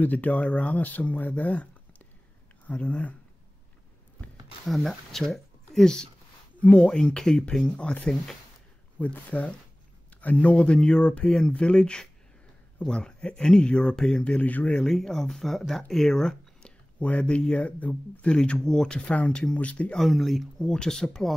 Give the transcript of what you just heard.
The diorama somewhere there, I don't know, and that is more in keeping, I think, with a northern European village, well, any European village really, of that era, where the village water fountain was the only water supply.